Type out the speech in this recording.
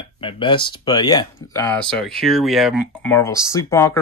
My best, but yeah. So here we have Marvel Sleepwalker.